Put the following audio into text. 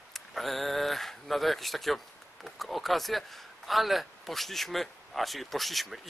Na jakieś takie okazje, ale poszliśmy, a czyli poszliśmy,